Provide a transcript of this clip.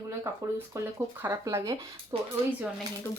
কাপড় ইউজ করলে খুব খারাপ লাগে, তো ওই জন্যে কিন্তু।